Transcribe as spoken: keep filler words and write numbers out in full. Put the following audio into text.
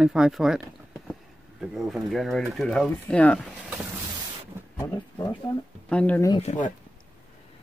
Twenty-five foot. To go from the generator to the house. Yeah. Oh, that's frost on it? Underneath. Sweat.